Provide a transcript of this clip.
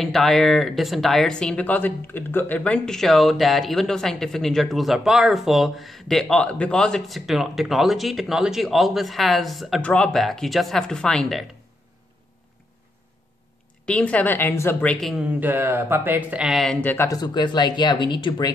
This entire scene because it went to show that even though scientific ninja tools are powerful, they are, because it's technology always has a drawback. You just have to find it. Team 7 ends up breaking the puppets, and Katasuke is like, yeah, we need to break